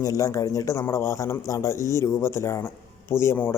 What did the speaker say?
എല്ലാം കഴിഞ്ഞിട്ട് നമ്മുടെ വാഹനം ദാണ്ട ഈ രൂപത്തിലാണ് പുതിയ മോഡൽ.